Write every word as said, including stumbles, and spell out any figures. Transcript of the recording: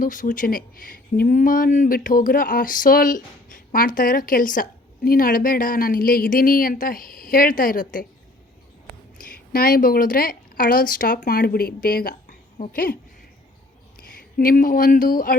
ಸೂಚನೆ, ನಿಮ್ಮನ್ನು ಬಿಟ್ಟು ಹೋಗಿರೋ ಆ ಸೋಲ್ ಮಾಡ್ತಾ ಇರೋ ಕೆಲಸ. ನೀನು ಅಳಬೇಡ, ನಾನು ಇಲ್ಲೇ ಇದ್ದೀನಿ ಅಂತ ಹೇಳ್ತಾ ಇರುತ್ತೆ. ನಾಯಿ ಬೊಗಳಿದ್ರೆ ಅಳೋದು ಸ್ಟಾಪ್ ಮಾಡಿಬಿಡಿ ಬೇಗ, ಓಕೆ. ನಿಮ್ಮ ಒಂದು.